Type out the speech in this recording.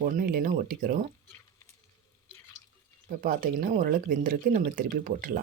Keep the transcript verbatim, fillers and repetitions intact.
போடணும், இல்லைன்னா ஒட்டிக்கிறோம். இப்போ பார்த்தீங்கன்னா ஓரளவுக்கு வெந்திருக்கு. நம்ம திருப்பி போட்டுடலாம்.